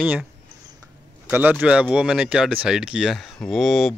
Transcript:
नहीं है। कलर जो है वो मैंने क्या डिसाइड किया है, वो।